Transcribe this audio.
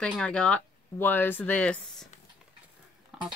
Thing I got was this.